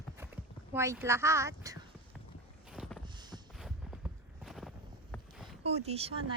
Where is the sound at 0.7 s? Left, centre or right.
Centre.